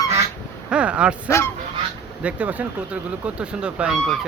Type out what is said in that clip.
হ্যাঁ আসছে। দেখতে পাচ্ছেন কবুতরগুলো কত সুন্দর ফ্লাইং করছে।